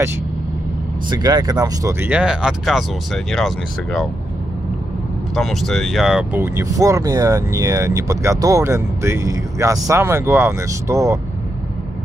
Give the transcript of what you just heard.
Сыграй-ка нам что-то. Я отказывался, я ни разу не сыграл. Потому что я был не в форме, не подготовлен. Да и, а самое главное, что